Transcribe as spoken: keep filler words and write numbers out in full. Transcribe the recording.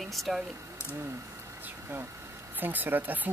Started. Mm, super. Thanks a lot. I think.